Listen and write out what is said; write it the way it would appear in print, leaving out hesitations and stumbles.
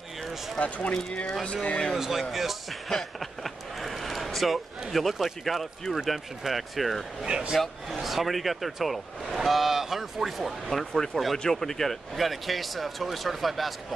Years. About 20 years. I knew him when he was like this. So you look like you got a few redemption packs here. Yes. Yep. How many you got there total? 144. 144. Yep. What'd you open to get it? We got a case of Totally Certified Basketball.